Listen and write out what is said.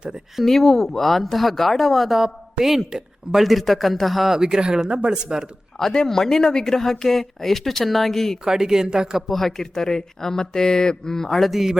ನೀವು ಅಂತಹ ಗಾಢವಾದ ಪೇಂಟ್ ಬಳ್ದಿರ್ತಕ್ಕಂತಹ ವಿಗ್ರಹಗಳನ್ನ ಬಳಸಬಾರ್ದು. ಅದೇ ಮಣ್ಣಿನ ವಿಗ್ರಹಕ್ಕೆ ಎಷ್ಟು ಚೆನ್ನಾಗಿ ಕಾಡಿಗೆ ಅಂತ ಕಪ್ಪು ಹಾಕಿರ್ತಾರೆ, ಮತ್ತೆ ಹಳದಿ.